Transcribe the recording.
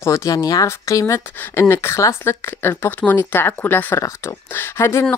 يعني يعرف قيمة انك خلاص لك ال porte-monnaie تاعك ولا فرغته. هذه.